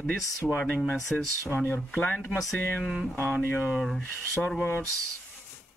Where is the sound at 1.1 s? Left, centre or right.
Left.